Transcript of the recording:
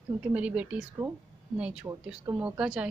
क्योंकि मेरी बेटी इसको नहीं छोड़ती, उसको मौका चाहिए।